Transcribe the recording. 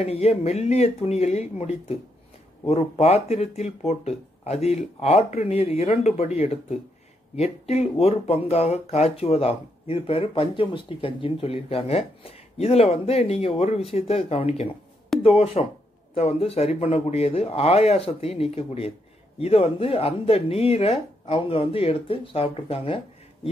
மெல்லிய துணிகளில் முடித்து ஒரு பாத்திரத்தில் போட்டு அதில் ஆற்று நீர் 2 படி எடுத்து 8இல் 1 பங்காக காய்ச்சுவதாகும். இது பேர் பஞ்சமுஷ்டி கஞ்சின்னு சொல்லியிருக்காங்க. இதில் வந்து நீங்கள் ஒரு விஷயத்தை கவனிக்கணும். தோஷத்தை வந்து சரி பண்ணக்கூடியது, ஆயாசத்தையும் நீக்கக்கூடியது. இதை வந்து அந்த நீரை அவங்க வந்து எடுத்து சாப்பிட்ருக்காங்க.